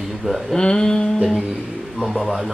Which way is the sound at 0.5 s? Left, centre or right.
Centre.